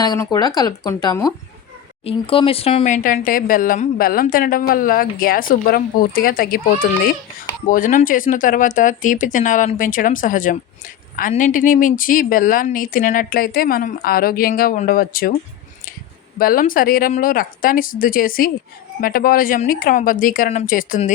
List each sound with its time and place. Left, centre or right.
0.0 s speech: centre; by 15.4 s left
16.4 s speech: left